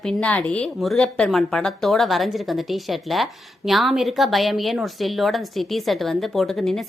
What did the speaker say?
பின்னாடி முருகப்பெருமான் படத்தோட வரைஞ்சிருக்கு அந்த டிஷர்ட்ல. ஞாம் இருக்க பயம் ஏன்னு ஒரு ஸ்டில்லோட அந்த டிஷர்ட் வந்து போட்டுக்கு நின்று.